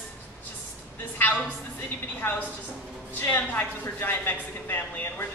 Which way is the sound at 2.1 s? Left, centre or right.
Left.